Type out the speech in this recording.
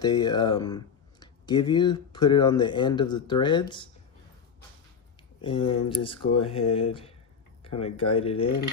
They give you, put it on the end of the threads and just go ahead, kind of guide it in.